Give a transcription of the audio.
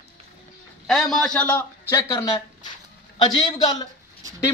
ایہہ ماشاءاللہ چیک کرنا ہے۔ عجیب گل۔